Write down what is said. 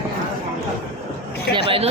Yeah, but I don't.